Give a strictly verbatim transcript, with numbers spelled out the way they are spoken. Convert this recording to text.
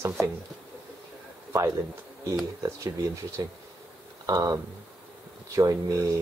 Something violent-y. That should be interesting. Um, join me.